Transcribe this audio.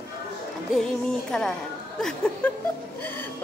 デリミー・カラハン。